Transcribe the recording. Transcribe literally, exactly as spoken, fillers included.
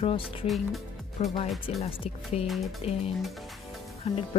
Drawstring provides elastic fit and one hundred.